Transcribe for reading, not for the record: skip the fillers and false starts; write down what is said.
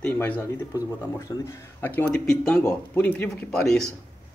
Tem mais ali, depois eu vou estar mostrando. Aqui uma de pitanga, ó. Por incrível que pareça.